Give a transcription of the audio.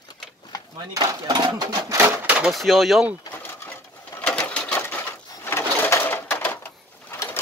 Money Pacquiao. Boss Yoyong.